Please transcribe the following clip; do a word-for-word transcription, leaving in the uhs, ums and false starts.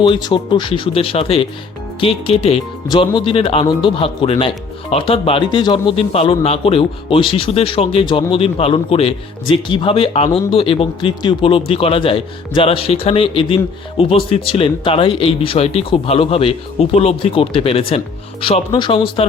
ওই ছোট্ট শিশুদের সাথে কেক কেটে জন্মদিনের আনন্দ ভাগ করে নেয়। অর্থাৎ বাড়িতে জন্মদিন পালন না করেও ওই শিশুদের সঙ্গে জন্মদিন পালন করে যে কিভাবে আনন্দ এবং তৃপ্তি উপলব্ধি করা যায়, যারা সেখানে এদিন উপস্থিত ছিলেন তারাই এই বিষয়টি খুব ভালোভাবে উপলব্ধি করতে পেরেছেন। স্বপ্ন সংস্থার।